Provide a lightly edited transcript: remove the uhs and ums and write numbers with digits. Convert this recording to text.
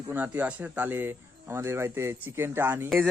কোনো আত্মীয় আসে তাহলে আমাদের বাড়িতে চিকেনটা আনি। এই যে।